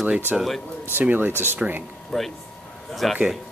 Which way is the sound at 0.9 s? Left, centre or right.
Right.